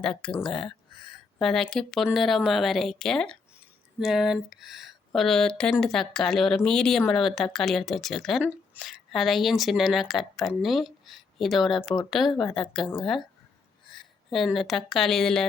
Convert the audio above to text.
வதக்குங்க. வதக்கி பொன்னிறமாக வரைக்க நான் ஒரு 2 தக்காளி, ஒரு மீடியம் அளவு தக்காளி எடுத்து வச்சுருக்கேன். அதையும் சின்னதாக கட் பண்ணி இதோட போட்டு வதக்குங்க. இந்த தக்காளி இதில்.